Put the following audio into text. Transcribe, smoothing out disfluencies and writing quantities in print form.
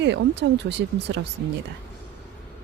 엄청 조심스럽습니다.